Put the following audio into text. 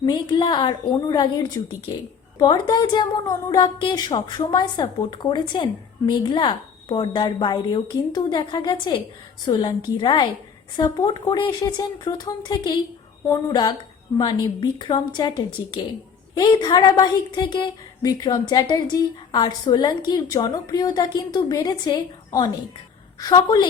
মেঘলা আর অনুরাগের জুটিকে। পর্দায় যেমন অনুরাগকে সবসময় সাপোর্ট করেছেন মেঘলা, পর্দার বাইরেও কিন্তু দেখা গেছে সোলাঙ্কি রায় সাপোর্ট করে এসেছেন প্রথম থেকেই অনুরাগ মানে বিক্রম চ্যাটার্জিকে। এই ধারাবাহিক থেকে বিক্রম চ্যাটার্জি আর সোলাঙ্কির জনপ্রিয়তা কিন্তু বেড়েছে অনেক। সকলে।